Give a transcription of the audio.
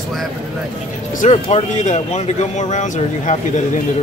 What happened tonight. Is there a part of you that wanted to go more rounds, or are you happy that it ended